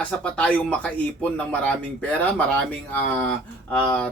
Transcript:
Pa tayong makaipon ng maraming pera, maraming